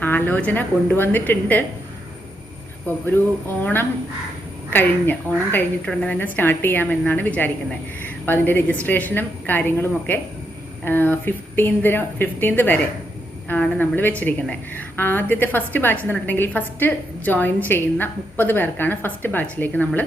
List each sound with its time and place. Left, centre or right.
0.0 s a woman's voice: left
3.6 s a woman's voice: left
5.9 s a woman's voice: centre
6.1 s a woman's voice: left
7.0 s a woman's voice: left